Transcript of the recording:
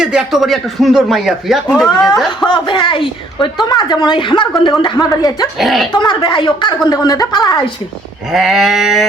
এত বাড়ি একটা সুন্দর মাইয়া তুই এখন দেখি। ও বেহাই, ওই তোমার যেমন ওই আমার গন্ধে গন্ধে আমার বাড়ি আছে, তোমার বেহাই ও কার গন্ধে গন্ধে পালা আইছে। হ্যাঁ।